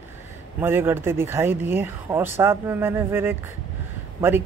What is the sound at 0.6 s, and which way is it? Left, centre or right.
Speech, centre.